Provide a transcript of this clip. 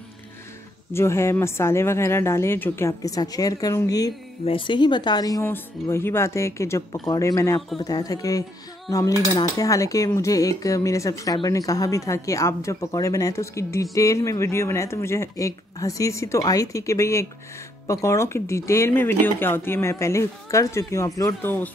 जो है मसाले वगैरह डाले, जो कि आपके साथ शेयर करूँगी। वैसे ही बता रही हूँ, वही बात है कि जब पकौड़े मैंने आपको बताया था कि नॉर्मली बनाते हैं, हालांकि मुझे एक मेरे सब्सक्राइबर ने कहा भी था कि आप जब पकौड़े बनाए तो उसकी डिटेल में वीडियो बनाए, तो मुझे एक हंसी सी तो आई थी कि भाई एक पकौड़ों की डिटेल में वीडियो क्या होती है। मैं पहले कर चुकी हूँ अपलोड, तो।